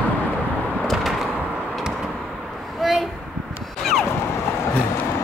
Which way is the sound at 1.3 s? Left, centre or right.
Centre.